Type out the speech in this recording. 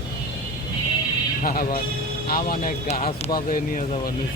আবার আমানে গাছ বাজে নিয়ে যাওয়া।